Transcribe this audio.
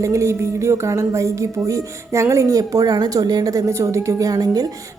അല്ലെങ്കിൽ ഈ വീഡിയോ കാണാൻ വൈകിപ്പോയി, ഞങ്ങൾ ഇനി എപ്പോഴാണ് ചൊല്ലേണ്ടതെന്ന് ചോദിക്കുകയാണെങ്കിൽ